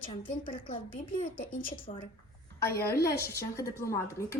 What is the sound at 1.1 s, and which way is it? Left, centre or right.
Speech, left.